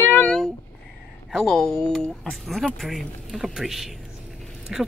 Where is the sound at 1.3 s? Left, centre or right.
Centre.